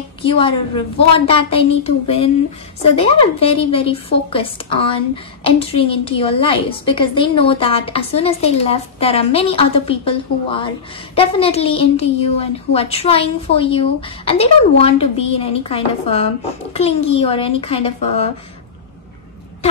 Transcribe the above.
You are a reward that they need to win. So they are very, very focused on entering into your lives, because they know that as soon as they left, there are many other people who are definitely into you and who are trying for you, and they don't want to be in any kind of a clingy or any kind of a